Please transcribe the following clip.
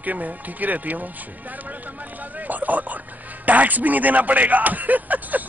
में ठीक ही रहती है वहाँ। और टैक्स भी नहीं देना पड़ेगा।